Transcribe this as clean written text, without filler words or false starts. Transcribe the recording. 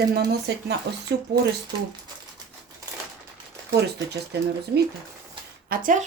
Наносить на ось цю пористу частину, розумієте? А ця